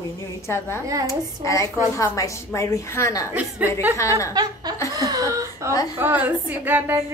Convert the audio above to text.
We knew each other. Yes. And I call her my Rihanna. This is my Rihanna. Of course, Ugandan.